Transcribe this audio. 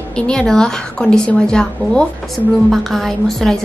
Ini adalah kondisi wajah aku sebelum pakai moisturizer.